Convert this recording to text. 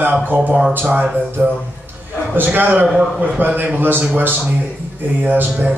Album called Borrowed Time, and there's a guy that I work with by the name of Leslie Weston. He has a band.